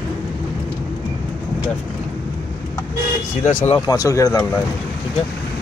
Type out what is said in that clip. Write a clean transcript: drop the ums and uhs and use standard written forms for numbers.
Left, सीधा चलाओ, पांचों गियर डालना है मुझे, ठीक है।